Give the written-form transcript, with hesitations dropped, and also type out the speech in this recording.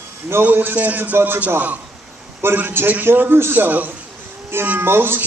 No ifs, ands, and buts about it. But if you take care of yourself, in most